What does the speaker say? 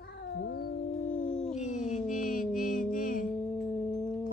ねえねえねえねえ。